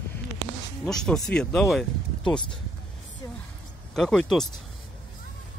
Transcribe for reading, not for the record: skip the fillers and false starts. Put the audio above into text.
Ну что, Свет, давай тост. Всё. Какой тост?